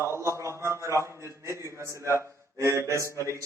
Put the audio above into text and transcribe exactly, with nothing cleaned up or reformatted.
Allah Rahman ve Rahim'dir. Ne diyor mesela e, Besmele?